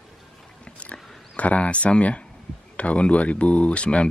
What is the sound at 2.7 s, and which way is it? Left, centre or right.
Speech, left.